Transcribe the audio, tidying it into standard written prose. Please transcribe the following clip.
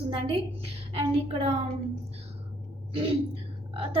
ఉందండి. అండ్ ఇక్కడ.